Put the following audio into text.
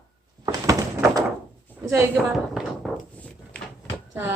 은서야, 이거 봐라. 자.